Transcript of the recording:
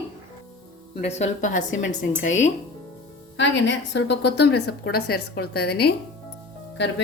ನೋಡಿ, ಸ್ವಲ್ಪ ಹಸಿಮೆಣಸಿನ್ಕಾಯಿ, ಹಾಗೆಯೇ ಸ್ವಲ್ಪ ಕೊತ್ತಂಬರಿ ಸೊಪ್ಪು ಕೂಡ ಸೇರಿಸ್ಕೊಳ್ತಾ ಇದ್ದೀನಿ. ಕರಿಬೇವು.